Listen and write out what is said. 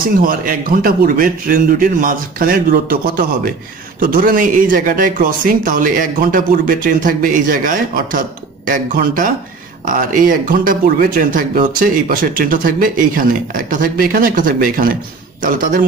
হওয়ার 1 ঘন্টা পূর্বে ট্রেন দুটির মাঝখানের দূরত্ব কত হবে? তো ধরে নেই এই জায়গাটায় ক্রসিং, তাহলে 1 ঘন্টা পূর্বে ট্রেন থাকবে এই জায়গায়, অর্থাৎ 1 ঘন্টা, আর এই 1 ঘন্টা পূর্বে ট্রেন থাকবে হচ্ছে এই পাশের ট্রেনটা থাকবে এইখানে, একটা থাকবে এখানে, একটা থাকবে এখানে। তাহলে তাদের